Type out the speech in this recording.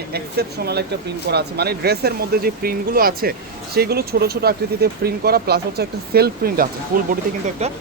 Exceptional একটা print করা আছে, মানে ড্রেসের মধ্যে যে প্রিন্টগুলো আছে সেগুলো ছোট ছোট আকৃতিতে প্রিন্ট করা, প্লাস হচ্ছে একটা সেলফ প্রিন্ট আছে। ফুল বডিতে কিন্তু একটা।